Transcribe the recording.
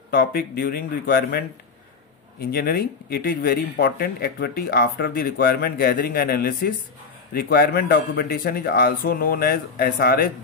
Topic during requirement engineering. It is very important activity after the requirement gathering and analysis. Requirement documentation is also known as SRS.